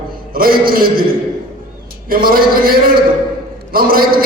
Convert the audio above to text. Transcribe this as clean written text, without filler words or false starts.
ರೈತರಿದ್ದೀರಿ, ನಿಮ್ಮ ರೈತರಿಗೆ ಏನ್ ಹೇಳಿದ್ರು? ನಮ್ಮ ರೈತರಿಗೆ.